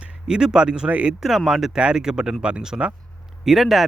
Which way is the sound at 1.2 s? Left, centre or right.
Centre.